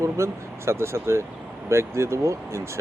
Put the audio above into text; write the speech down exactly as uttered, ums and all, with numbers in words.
করবেন, সাথে সাথে ব্যাক দিয়ে দেবো ইনশাআল্লাহ।